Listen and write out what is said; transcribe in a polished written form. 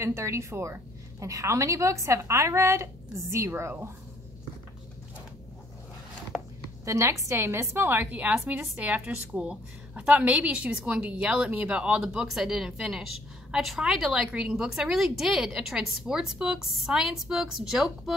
34. And how many books have I read? 0. The next day, Miss Malarkey asked me to stay after school. I thought maybe she was going to yell at me about all the books I didn't finish. I tried to like reading books. I really did. I tried sports books, science books, joke books.